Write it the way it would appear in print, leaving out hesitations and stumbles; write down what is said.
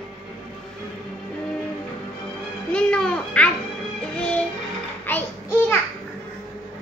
నిన్ను ఇది ఈయన.